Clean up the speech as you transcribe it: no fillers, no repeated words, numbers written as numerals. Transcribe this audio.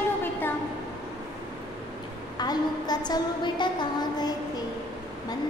चलो बेटा, आलू का चलो बेटा कहाँ गए थे?